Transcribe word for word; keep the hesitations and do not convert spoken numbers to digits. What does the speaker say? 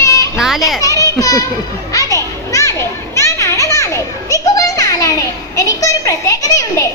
നാല്. അതെ, നാല്. ഞാനാണ് നാല്. ദിക്കുകൾ നാലാണ്. എനിക്കൊരു പ്രത്യേകതയുണ്ട്.